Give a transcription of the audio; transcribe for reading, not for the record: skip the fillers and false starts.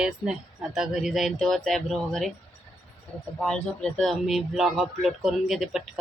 नाही, आता घरी जाईल तेव्हाच ॲब्रो वगैरे. तर आता बाळ झोपले तर मी ब्लॉग अपलोड करून घेते पटकन.